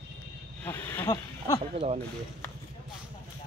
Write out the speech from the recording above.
আচলতে যাব নিদিয়ে।